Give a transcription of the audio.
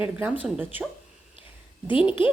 Grams ఉండొచ్చు. దీనికి.